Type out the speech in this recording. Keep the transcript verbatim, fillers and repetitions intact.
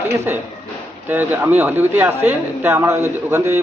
ঠিক আছে? তো আমি হলদিবাড়িতে আসছি, তা আমরা ওখান থেকে।